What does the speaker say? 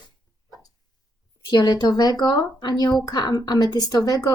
Fioletowego aniołka, ametystowego.